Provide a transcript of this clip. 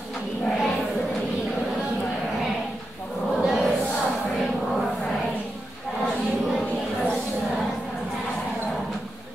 We pray for the people of Ukraine, for those suffering or afraid, that you will be close to them and protect them.